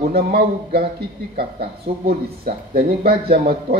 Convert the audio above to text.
Ne Mawu gã kiti kata sogbolisa denyigba dzemetɔ.